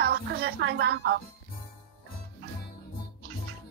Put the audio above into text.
Because it's my grandpa.